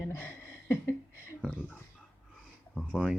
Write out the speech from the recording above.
Allah Allah. Baksana.